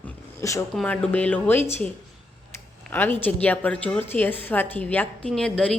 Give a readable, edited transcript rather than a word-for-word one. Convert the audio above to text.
શોકમાં ડૂબેલો હોય છે. આવી જગ્યા પર જોરથી હસવાથી વ્યક્તિને.